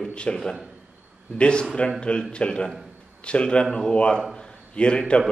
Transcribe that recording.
Children, disgruntled children, children who are irritable.